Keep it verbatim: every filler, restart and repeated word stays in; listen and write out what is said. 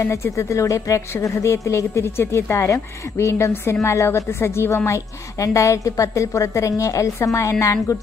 എന്ന ചിത്രത്തിലൂടെ പ്രേക്ഷക ഹൃദയത്തിലേക്ക് തിരിച്ചെത്തിയ താരം വീണ്ടും സിനിമാ ലോകത്ത് സജീവമായി. രണ്ടായിരത്തി പത്തിൽ പുറത്തിറങ്ങിയ എൽസമ്മ എന്ന ആൺകുട്ടി.